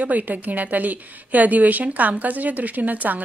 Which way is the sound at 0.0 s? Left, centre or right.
Right.